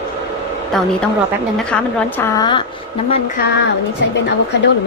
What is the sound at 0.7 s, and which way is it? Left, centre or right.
A woman's voice, centre.